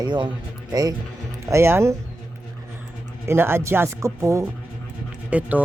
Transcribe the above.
Okay? Ayan. Ina-adjust ko po ito.